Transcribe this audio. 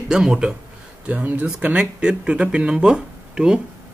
The motor. So I'm just connect it to the pin number 2.